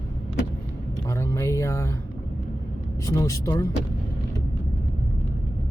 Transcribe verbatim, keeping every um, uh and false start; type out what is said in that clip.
Parang may ah, snowstorm.